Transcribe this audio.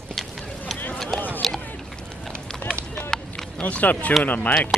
Don't stop chewing on my